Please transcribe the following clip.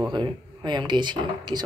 佢可以飲幾次？結束。